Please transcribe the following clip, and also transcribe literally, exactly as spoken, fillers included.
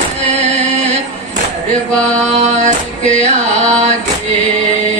है दरबार के आगे।